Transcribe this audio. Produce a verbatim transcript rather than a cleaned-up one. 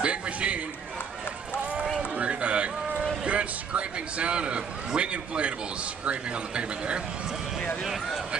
Big machine. We're getting a good scraping sound of wing inflatables scraping on the pavement there.